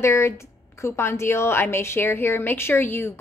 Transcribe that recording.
Coupon deal I may share here. Make sure you